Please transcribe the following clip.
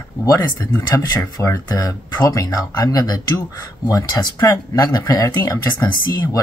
What is the new temperature for the Probang now? I'm gonna do one test print. Not gonna print everything. I'm just gonna see what